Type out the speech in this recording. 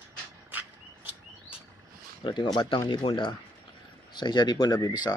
Kalau tengok batang dia pun dah, saiz jari pun dah lebih besar.